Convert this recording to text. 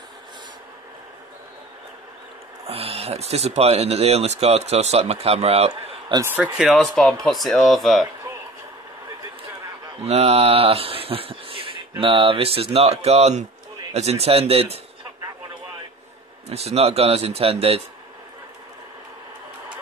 It's disappointing that they only scored because I was sorting my camera out. And freaking Osborne puts it over. Nah. Nah, this has not gone as intended. This has not gone as intended.